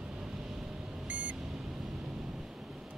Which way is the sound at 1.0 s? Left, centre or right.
Right.